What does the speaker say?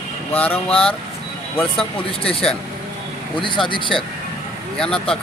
वारंवार Valsang police station, police अधीक्षक यांना तक्रार.